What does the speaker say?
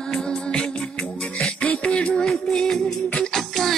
Leite ruan tin a kai.